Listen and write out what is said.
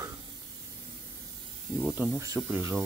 И вот оно все прижало.